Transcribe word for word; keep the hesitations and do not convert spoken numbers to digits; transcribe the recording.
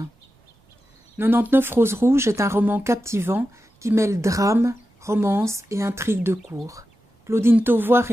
quatre-vingt-dix-neuf Roses Rouges est un roman captivant qui mêle drame, romance et intrigue de cour. Claudine Tauvoir.